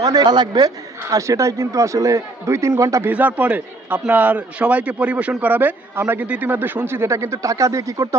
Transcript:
অনেক লাগবে। আর সেটাই কিন্তু আসলে 2-3 ঘন্টা ভেজার পরে আপনার সবাইকে পরিবেশন করাবে। আমরা কিন্তু ইতিমধ্যে শুনছি যেটা কিন্তু টাকা দিয়ে কি করতে।